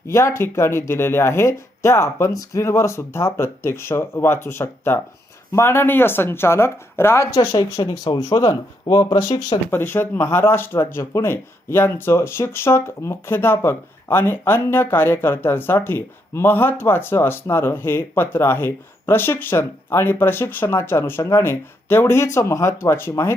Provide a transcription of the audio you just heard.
या ठिकाणी दिलेल्या आहे, त्या आपण स्क्रीनवर सुद्धा प्रत्यक्ष वाचू शकता. माननीय संचालक, राज्य शैक्षणिक संशोधन व प्रशिक्षण परिषद, महाराष्ट्र राज्य, पुणे यांचं शिक्षक, मुख्याध्यापक आणि अन्य कार्यकर्त्यांसाठी महत्त्वाचं असणारं हे पत्र आहे. प्रशिक्षण आणि प्रशिक्षणाच्या अनुषंगाने तेवढीच महत्त्वाची माहिती.